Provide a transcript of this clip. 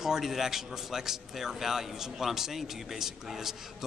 Party that actually reflects their values. And what I'm saying to you basically is